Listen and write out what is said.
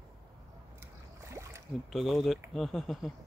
Ito.